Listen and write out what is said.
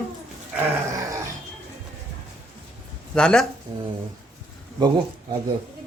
झालं? बघू आज.